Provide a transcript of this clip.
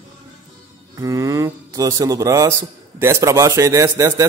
Torcendo o braço. Desce pra baixo aí, desce, desce, desce.